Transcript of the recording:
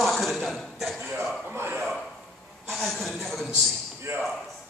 I could have done that. Yeah. My life could have never been the same. Yeah.